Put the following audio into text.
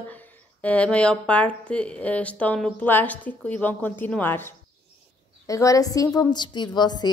A maior parte estão no plástico e vão continuar. Agora sim vou-me despedir de vocês.